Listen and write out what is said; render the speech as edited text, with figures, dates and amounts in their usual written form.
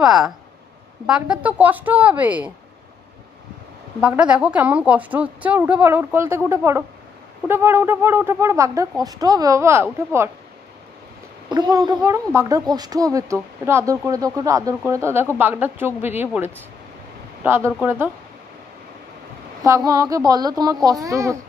বাবা, বাঘটার তো কষ্ট হবে। বাঘটা দেখো কেমন কষ্ট হচ্ছে ওর। উঠে পড়ো, ওর কল থেকে উঠে পড়ো, উঠে পড়ো, উঠে পড়ো, উঠে পড়ো। বাঘটার কষ্ট হবে বাবা, উঠে পড়, উঠে পড়ো, উঠে পড়ো। বাঘটার কষ্ট হবে তো। একটু আদর করে দাও, একটু আদর করে দাও। দেখো বাঘটার চোখ বেরিয়ে পড়েছে, একটু আদর করে দাও। বাঘ আমাকে বললো তোমার কষ্ট হচ্ছে।